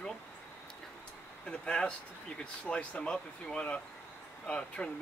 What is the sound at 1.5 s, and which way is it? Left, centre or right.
Speech, centre.